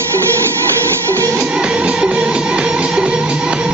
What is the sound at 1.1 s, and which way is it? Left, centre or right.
Music, right.